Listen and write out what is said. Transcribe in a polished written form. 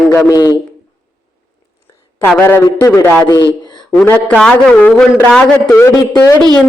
தங்கமே, தவற விட்டு விடாதே. உனக்காக ஒவ்வொன்றாக தேடி தேடி.